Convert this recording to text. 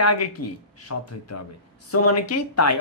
আগে কি সৎ হইতে হবে। সো মানে কি? তাই।